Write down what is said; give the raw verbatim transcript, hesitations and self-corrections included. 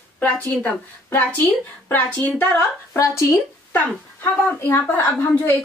प्राचीनतम, प्राचीन, प्राचीनतर और प्राचीनतम। अब हम यहाँ पर अब हम जो एक।